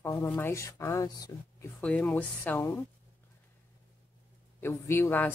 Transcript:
Forma mais fácil, que foi emoção. Eu vi lá.